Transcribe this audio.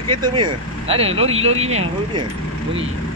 Kereta punya? Tak ada, lori punya. Lori punya? Lori.